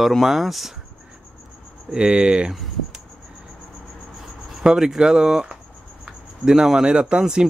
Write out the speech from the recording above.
Más fabricado de una manera tan simple.